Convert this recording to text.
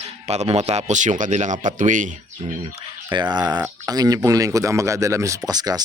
Para po matapos yung kanilang pathway. Kaya ang inyong pong lingkod ang magadala mismo po kaskas.